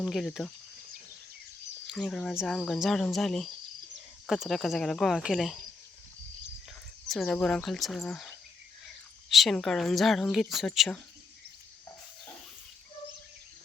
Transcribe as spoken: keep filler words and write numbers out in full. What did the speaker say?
गेलो तर. इकडं माझं अंगण झाडून झाले, कचरा एका जागेला गोळा केलाय. चला, गुरांखालचं शेण काढून झाडून घेते स्वच्छ.